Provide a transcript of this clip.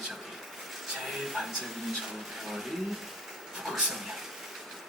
저기 제일 반짝이는 저 별이 북극성이야.